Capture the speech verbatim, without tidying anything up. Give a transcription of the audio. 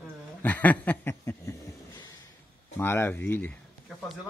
É. Maravilha. Quer fazer lá?